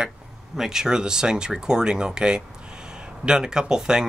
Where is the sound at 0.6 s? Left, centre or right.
Centre.